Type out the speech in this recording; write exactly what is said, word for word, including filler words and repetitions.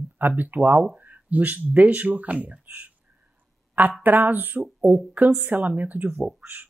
habitual nos deslocamentos. Atraso ou cancelamento de voos.